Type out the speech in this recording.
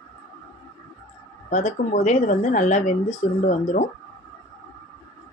வதக்கும் போதே இது வந்து நல்லா வெந்து சுருண்டு வந்துடும்.